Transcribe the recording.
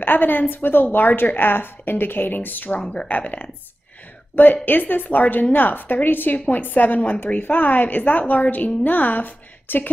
Evidence, with a larger F indicating stronger evidence. But is this large enough? 32.7135, is that large enough to